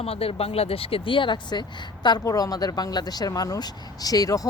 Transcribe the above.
আমাদের বাংলাদেশকে দিয়ে রাখছে, তারপরও আমাদের বাংলাদেশের মানুষ সেই রহম।